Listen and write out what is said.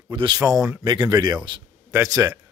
With his phone making videos. That's it.